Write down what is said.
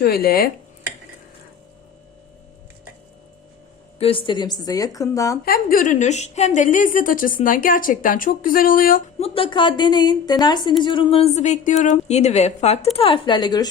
Şöyle göstereyim size yakından. Hem görünüş hem de lezzet açısından gerçekten çok güzel oluyor. Mutlaka deneyin. Denerseniz yorumlarınızı bekliyorum. Yeni ve farklı tariflerle görüşmek